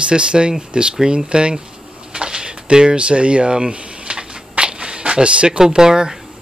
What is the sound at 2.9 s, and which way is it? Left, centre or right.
Speech, right.